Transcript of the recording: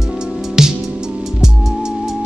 (no speech)